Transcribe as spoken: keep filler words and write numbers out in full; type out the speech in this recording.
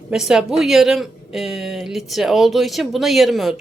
Mesela bu yarım e, litre olduğu için buna yarım ölçü.